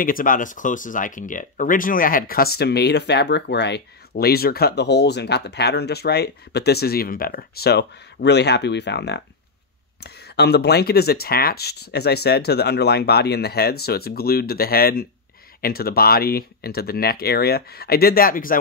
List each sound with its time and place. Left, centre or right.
0.0 s speech: left